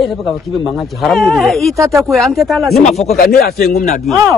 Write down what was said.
E yɛrɛ bɛ k'a fɔ k'i bɛ mankan ci, haramu de don. I ta tɛ koyi, an tɛ taa la. Ne m'a fɔ ko ne y'a f'i ye n ko n bɛna dun.